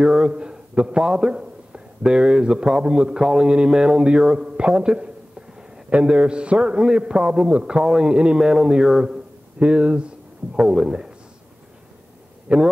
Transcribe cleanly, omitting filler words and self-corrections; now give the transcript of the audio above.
Earth the Father. There is a problem with calling any man on the earth pontiff. And there's certainly a problem with calling any man on the earth His Holiness. In